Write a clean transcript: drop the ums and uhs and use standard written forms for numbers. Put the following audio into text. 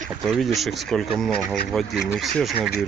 А то видишь, их сколько много в воде, не все ж наберешь.